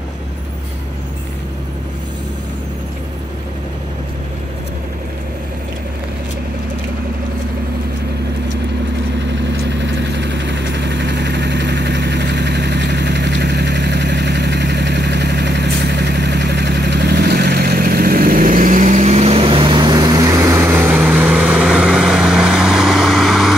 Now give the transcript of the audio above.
(no speech)